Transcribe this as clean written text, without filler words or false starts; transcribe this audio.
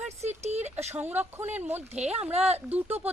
বায়োডাইভার্সিটির সংরক্ষণের মধ্যে আমরা দুটো